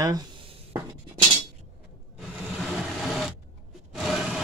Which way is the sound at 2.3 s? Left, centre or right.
Centre.